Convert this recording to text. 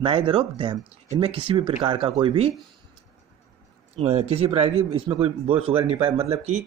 Neither of them, इनमें किसी भी प्रकार का कोई भी किसी प्रकार की इसमें कोई वो शुगर नहीं पाए, मतलब कि।